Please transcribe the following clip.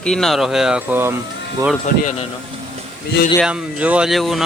કિનારો છે આખો, આમ ગોળ ફરીએ ને એનો. બીજું જે આમ જોવા જેવું.